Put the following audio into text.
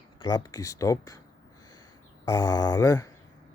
Klapki stop, ale.